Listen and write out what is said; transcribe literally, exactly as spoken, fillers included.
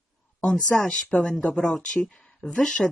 On zaś, pełen dobroci, wyszedł.